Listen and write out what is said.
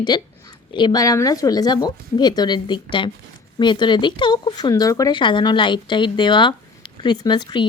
এবার আমরা চলে যাব ভেতরের দিকটায়। ভেতরের দিকটাও খুব সুন্দর করে সাজানো, লাইট টাইট দেওয়া, ক্রিসমাস ট্রি।